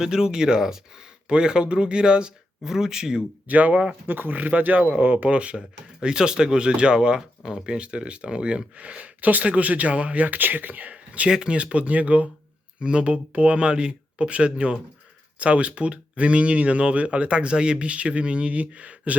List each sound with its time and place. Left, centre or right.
0.0 s speech: centre
2.6 s speech: centre
3.4 s speech: right
4.0 s speech: right
5.3 s speech: right
10.9 s a sound: right
11.3 s speech: right
12.8 s speech: right